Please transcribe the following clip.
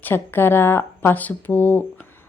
చక్కెర, పసుపు.